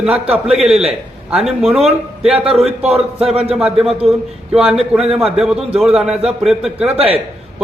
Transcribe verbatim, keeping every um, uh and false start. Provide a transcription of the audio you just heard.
नाक कापलं गेलेलं आहे आणि म्हणून ते आता रोहित पवार साहेबांच्या माध्यमातून किंवा अन्य कोणाच्या माध्यमातून जवळ जाण्याचा प्रयत्न करत आहेत.